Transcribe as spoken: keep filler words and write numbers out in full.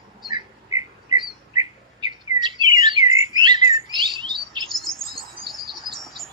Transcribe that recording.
(no speech)